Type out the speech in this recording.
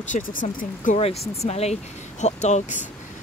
Orchards or something gross and smelly, hot dogs.